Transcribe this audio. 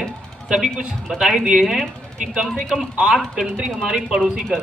सभी कुछ बता ही दिए हैं कि कम से कम 8 कंट्री हमारी पड़ोसी।